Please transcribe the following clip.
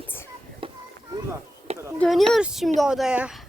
Dönüyoruz şimdi odaya.